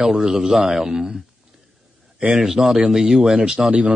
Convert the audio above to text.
Elders of Zion. And it's not in the UN, it's not even